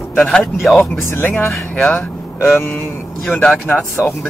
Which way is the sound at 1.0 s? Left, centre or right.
Left.